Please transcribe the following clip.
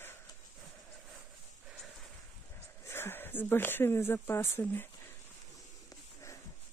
С большими запасами.